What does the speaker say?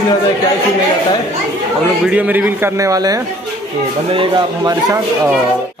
होता है, क्या ही सीन हो जाता है, हम लोग वीडियो में रिवील करने वाले हैं, तो बने रहिएगा आप हमारे साथ। और।